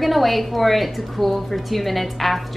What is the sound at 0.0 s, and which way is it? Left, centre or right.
A woman's voice, centre.